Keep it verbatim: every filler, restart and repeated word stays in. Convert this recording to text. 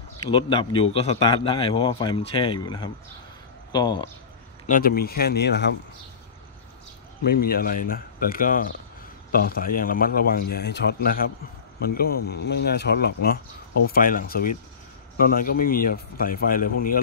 รถดับอยู่ก็สตาร์ทได้เพราะว่าไฟมันแช่อยู่นะครับ ก็ น่าจะมีแค่นี้แหละครับ ไม่มีอะไรนะแต่ก็ ต่อสายอย่างระมัดระวังอย่าให้ช็อตนะครับมันก็ไม่น่าช็อตหรอกเนาะเอาไฟหลังสวิตช์นอกนั้นก็ไม่มีสายไฟเลยพวกนี้ก็